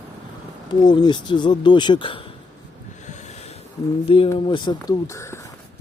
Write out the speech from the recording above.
Повністю задочок. Дивимося тут.